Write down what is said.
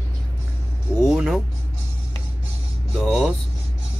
1, 2.